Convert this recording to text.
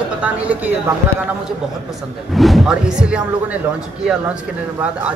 पता नहीं, लेकिन ये बांग्ला गाना मुझे बहुत पसंद है और इसीलिए हम लोगों ने लॉन्च किया। लॉन्च करने के बाद आज।